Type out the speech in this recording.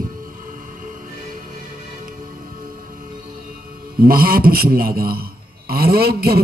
మహాపురుషుల్లాగా ఆరోగ్య.